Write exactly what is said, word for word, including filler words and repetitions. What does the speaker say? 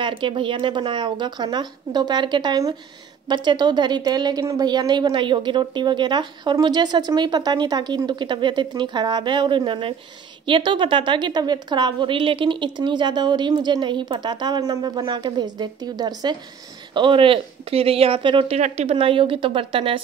दोपहर के भैया ने बनाया होगा खाना। दोपहर के टाइम बच्चे तो उधर ही थे, लेकिन भैया ने ही बनाई होगी रोटी वगैरह। और मुझे सच में ही पता नहीं था कि इंदू की तबीयत इतनी ख़राब है। और इन्होंने ये तो पता था कि तबीयत ख़राब हो रही, लेकिन इतनी ज़्यादा हो रही मुझे नहीं पता था, वरना मैं बना के भेज देती उधर से। और फिर यहाँ पे रोटी राटी बनाई होगी तो बर्तन ऐसे।